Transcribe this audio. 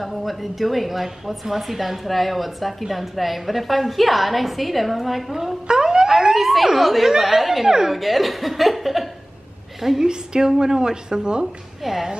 Or what they're doing, like what's Mossy done today or what's Zachy done today. But if I'm here and I see them, I'm like, well, I already seen all this, like, I don't need to go again. Don't you still want to watch the vlog? Yeah.